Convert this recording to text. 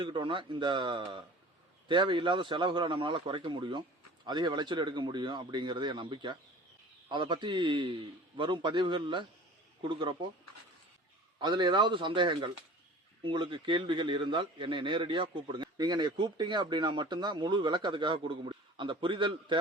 இந்த தேவையில்லாத செலவுகளை நம்மளால் குறைக்க முடியும், அதிக விளைச்சல் எடுக்க முடியும் அப்படிங்கிறது என் நம்பிக்கை. அதை பற்றி வரும் பதிவுகளில் கொடுக்குறப்போ அதில் ஏதாவது சந்தேகங்கள், உங்களுக்கு கேள்விகள் இருந்தால் என்னை நேரடியாக கூப்பிடுங்க. நீங்கள் என்னை கூப்பிட்டீங்க அப்படின்னா மட்டும்தான் முழு விளக்கத்துக்காக கொடுக்க முடியும். அந்த புரிதல்.